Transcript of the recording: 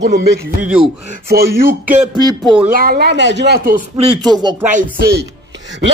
Going to make video for UK people. Lala Nigeria to split, oh, for Christ's sake.